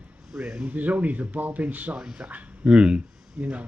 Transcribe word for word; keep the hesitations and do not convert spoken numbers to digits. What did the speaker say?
Really, there's only the bob inside that, Hmm. you know.